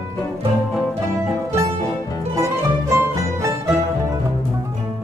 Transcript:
(no speech)